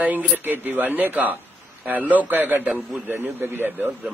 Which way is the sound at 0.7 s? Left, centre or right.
Right.